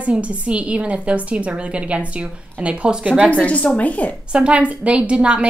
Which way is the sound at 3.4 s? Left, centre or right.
Left.